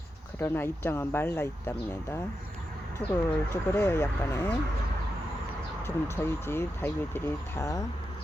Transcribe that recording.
그러나 잎장은 말라 있답니다. 쭈글쭈글해요. 약간의. 지금 저희 집 다육이들이 다.